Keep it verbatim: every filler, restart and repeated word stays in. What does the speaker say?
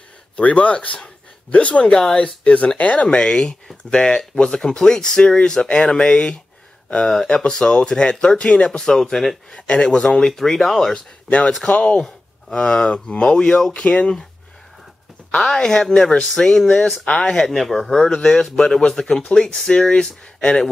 Three bucks. This one, guys, is an anime that was a complete series of anime uh, episodes. It had thirteen episodes in it, and it was only three dollars. Now, it's called uh, Moyo Ken. I have never seen this. I had never heard of this, but it was the complete series, and it